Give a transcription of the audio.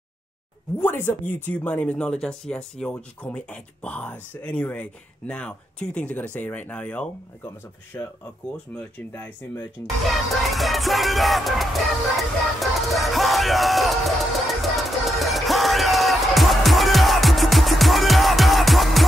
What is up, YouTube? My name is Knowledge SCSEO, just call me Edge Bars. Anyway, now, two things I gotta say right now, yo. I got myself a shirt, of course, merchandising, merchandising. Turn it up! Higher! Higher! Turn it up! Turn it up!